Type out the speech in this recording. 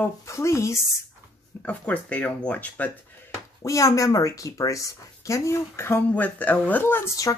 Please, of course they don't watch, but we are memory keepers. Can you come with a little instruction?